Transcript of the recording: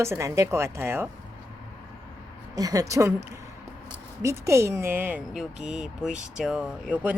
것은 안 될 것 같아요. 좀 밑에 있는 여기 보이시죠? 요거는.